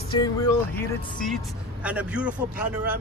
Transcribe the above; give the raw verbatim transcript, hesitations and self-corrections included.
Steering wheel, heated seats, and a beautiful panoramic.